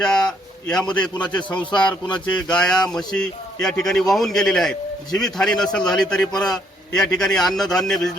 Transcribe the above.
यामध्ये कुणाचे संसार, कुणाचे गाया म्हशी या ठिकाणी वाहून गेलेले आहेत. जीवितहानी नसेल झाली तरी पण या ठिकाणी अन्नधान्य भिजले.